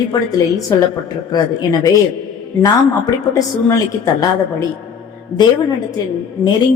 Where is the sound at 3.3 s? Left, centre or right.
Left.